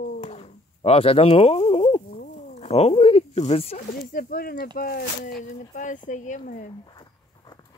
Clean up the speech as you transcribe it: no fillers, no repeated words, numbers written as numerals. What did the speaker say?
Ah, ça donne. Oh, oh, oh oui, je fais ça. Je sais pas, je n'ai pas essayé, mais.